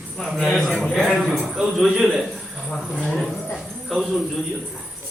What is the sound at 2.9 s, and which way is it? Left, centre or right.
Speech, centre.